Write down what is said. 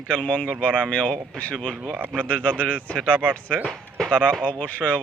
কাল মঙ্গলবার আমি অফিসে বসবো। আপনাদের যাদের সেট আপ আসছে তারা অবশ্যই।